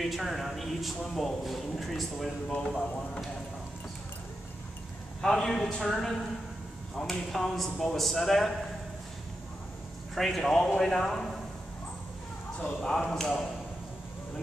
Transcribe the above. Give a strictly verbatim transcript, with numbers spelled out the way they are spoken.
Turn on each limb bolt will increase the weight of the bow by one and a half pounds. How do you determine how many pounds the bow is set at? Crank it all the way down until it bottoms out.